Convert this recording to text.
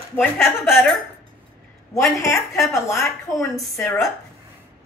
1 cup of butter, 1/2 cup of light corn syrup.